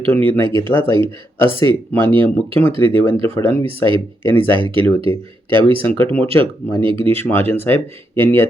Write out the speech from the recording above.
तो निर्णय घेतला जाईल, असे माननीय मुख्यमंत्री देवेंद्र फडणवीस साहेब यांनी जाहीर केले होते. त्यावेळी संकटमोचक माननीय गिरीश महाजन साहेब यांनी.